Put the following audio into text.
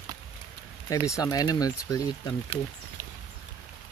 Maybe some animals will eat them too.